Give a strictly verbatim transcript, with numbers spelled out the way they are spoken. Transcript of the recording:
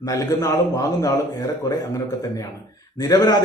നൽകുന്ന ആളും വാങ്ങുന്ന ആളും ഏറെക്കുറെ അങ്ങനെയൊക്കെ തന്നെയാണ്. നിരപരാധി.